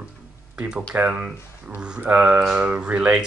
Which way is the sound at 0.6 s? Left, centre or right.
Centre.